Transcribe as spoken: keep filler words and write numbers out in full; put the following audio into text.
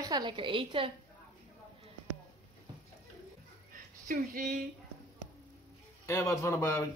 We gaan lekker eten. Sushi. En wat van de barbecue.